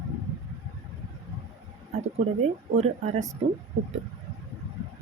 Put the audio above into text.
அது கூடவே ஒரு அரை ஸ்பூன் உப்பு.